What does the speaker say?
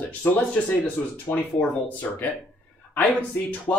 So let's just say this was a 24 volt circuit. I would see 12.